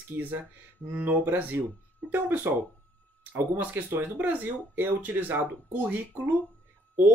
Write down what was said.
Pesquisa no Brasil. Então, pessoal, algumas questões no Brasil é utilizado currículo.